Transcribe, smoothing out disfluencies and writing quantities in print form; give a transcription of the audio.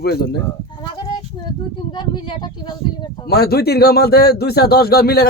প্রয়োজন নেই। আমাদের 2-3 ঘর মিলে একটা টিউবওয়েল দিলে। মানে 2-3 ঘর মধ্যে 2-4-10 ঘর মিলে।